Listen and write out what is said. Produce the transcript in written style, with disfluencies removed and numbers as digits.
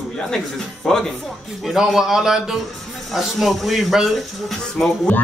Y'all niggas is bugging. You know what all I do? I smoke weed, brother. Smoke weed.